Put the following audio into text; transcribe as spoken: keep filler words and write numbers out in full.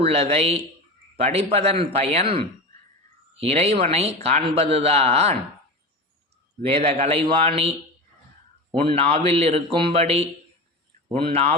உள்ளதை படிப்பதன் பயன் இறைவனை காண்பதுதான். வேத கலைவாணி உன் நாவில் இருக்கும்படி உன்.